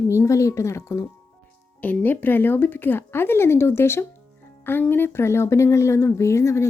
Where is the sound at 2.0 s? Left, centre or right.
Left.